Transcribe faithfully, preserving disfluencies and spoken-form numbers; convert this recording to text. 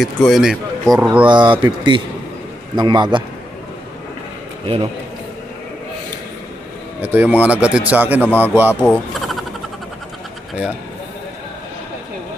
Ko ini four fifty ng maga. Ayan oh. Ito yung mga naghatid sa akin, ng mga gwapo. Ayan.